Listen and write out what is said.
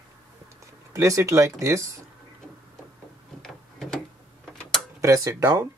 Place it like this. Press it down.